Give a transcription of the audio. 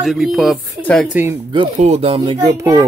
Jigglypuff tag team. Good pull, Dominic. Good pull.